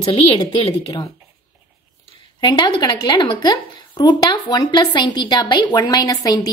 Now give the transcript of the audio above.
சொல்லி எடுத்து எழுதிக்கிறோம். ரெண்டாவது கணக்கில் நமக்கு root of 1 plus sin theta by 1 minus sin.